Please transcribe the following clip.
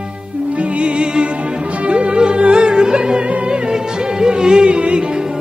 Bir türbe ki.